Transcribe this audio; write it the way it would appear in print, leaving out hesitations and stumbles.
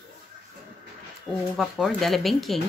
O vapor dela é bem quente.